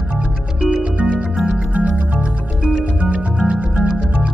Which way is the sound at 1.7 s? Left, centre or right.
Right.